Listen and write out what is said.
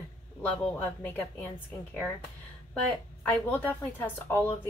level of makeup and skincare. But I will definitely test all of